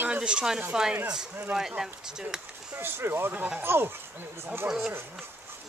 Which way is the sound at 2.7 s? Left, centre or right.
Right.